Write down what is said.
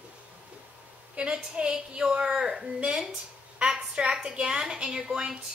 You're gonna take your mint extract again and you're going